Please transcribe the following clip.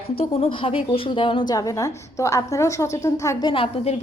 এখন তো কোনোভাবেই গোসল দেওয়ানো যাবে না। তো আপনারাও সচেতন থাকবেন, আপনাদের।